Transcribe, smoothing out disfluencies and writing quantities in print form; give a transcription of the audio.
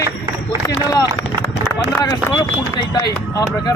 వచ్చే నెల 15 ఆగస్టు వరకు పూర్తి అవుతాయి. ఆ ప్రకారం.